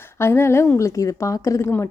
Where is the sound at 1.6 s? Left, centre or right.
Left.